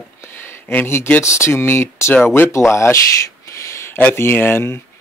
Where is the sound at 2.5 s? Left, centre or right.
Left.